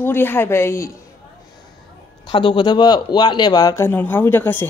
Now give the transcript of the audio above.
ꯁꯨꯔꯤ ꯍꯥꯏꯕ ꯑꯩ ꯊꯥꯗꯣꯛꯀꯗꯕ ꯋꯥꯠꯂꯦꯕ ꯀꯩꯅꯣ ꯐꯥꯎꯕꯤꯗꯛꯀꯁꯦ꯫